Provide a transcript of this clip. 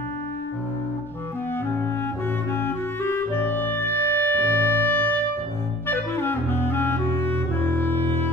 (no speech)